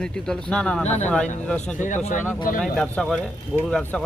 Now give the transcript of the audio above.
না না না না, কোনো রাজনীতি দলের সঙ্গে যুক্ত ছিল না, কোনো নাই। ব্যবসা করে, গরু ব্যবসা করে।